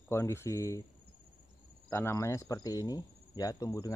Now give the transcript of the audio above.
Kondisi tanamannya seperti ini ya, tumbuh dengan